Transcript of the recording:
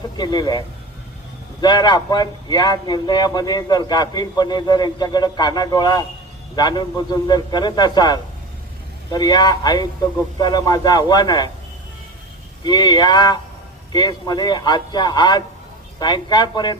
केलेलं आहे. जर आपण या निर्णयामध्ये जर गाफीलपणे जर यांच्याकडे कानाडोळा जाणून बुजून जर करत असाल, तर या आयुक्त गुप्ताला माझं आव्हान आहे की या केसमध्ये आजच्या आज सायंकाळपर्यंत.